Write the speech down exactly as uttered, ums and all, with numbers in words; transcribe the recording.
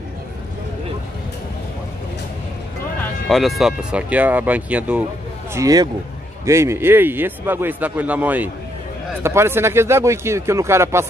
Olha só, pessoal, aqui é a banquinha do Diego Game. Ei, esse bagulho aí, você tá com ele na mão aí? Tá parecendo aqueles bagulho que, que no cara passa.